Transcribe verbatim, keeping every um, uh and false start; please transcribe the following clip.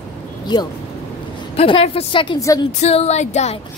Yo. Prepare for seconds until I die.